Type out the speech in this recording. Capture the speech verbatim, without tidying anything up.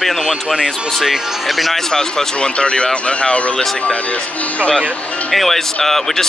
Be in the one twenties, we'll see. It'd be nice if I was closer to one thirty, but I don't know how realistic that is. But anyways, uh, we just